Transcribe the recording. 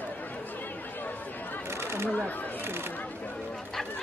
On the left.